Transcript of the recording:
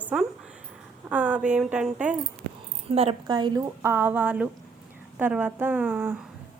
అవి ఏమిటంటే మిరపకాయలు, ఆవాలు, తర్వాత.